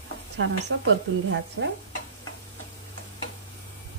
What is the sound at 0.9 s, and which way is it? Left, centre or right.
Speech, right.